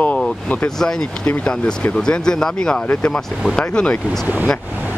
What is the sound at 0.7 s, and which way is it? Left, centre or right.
Speech, centre.